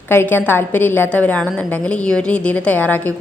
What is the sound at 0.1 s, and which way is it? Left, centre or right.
A woman's voice, left.